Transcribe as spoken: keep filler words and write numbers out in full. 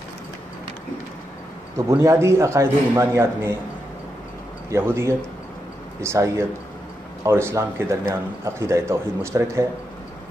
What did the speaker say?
तो बुनियादी अक़ाइद ईमानियात में यहूदियत, ईसाइयत और इस्लाम के दरमियान अक़ीदा तौहीद मुश्तरक है।